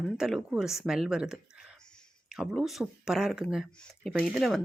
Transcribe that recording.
அந்த அளவுக்கு ஒரு ஸ்மெல் வருது. அவ்வளோ சூப்பராக இருக்குங்க. இப்போ இதில் வந்து.